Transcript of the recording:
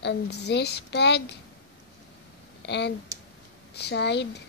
On this peg and side.